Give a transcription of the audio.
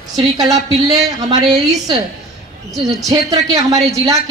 श्रीकला पिल्ले हमारे इस क्षेत्र के, हमारे जिला के।